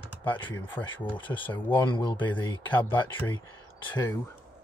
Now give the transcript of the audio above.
Battery and fresh water. So 1 will be the cab battery, 2.